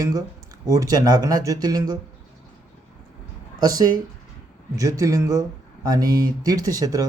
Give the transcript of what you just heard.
ओडच्या नागनाथ ज्योतिर्लिंग असे ज्योतिर्लिंग आणि तीर्थक्षेत्र.